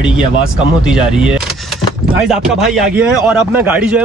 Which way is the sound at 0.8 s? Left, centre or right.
Centre.